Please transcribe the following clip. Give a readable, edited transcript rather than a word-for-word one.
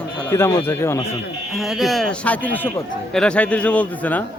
কি দাম বলছে, কেমন আছেন? হ্যাঁ, এটা 3700 করছে। এটা 3700 বলতেছে না?